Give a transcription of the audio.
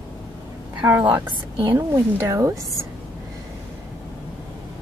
Power locks and windows.